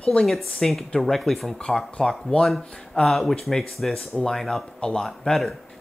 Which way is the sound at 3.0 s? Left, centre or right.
Centre.